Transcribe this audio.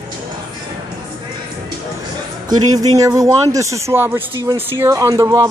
Good evening, everyone. This is Robert Stevens here on the Robert.